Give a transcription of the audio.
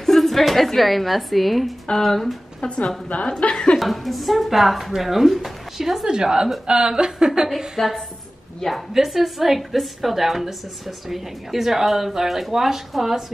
It's very messy. It's very messy. That's enough of that. This is our bathroom. She does the job. I think that's, yeah. This fell down. This is supposed to be hanging up. These are all of our washcloths.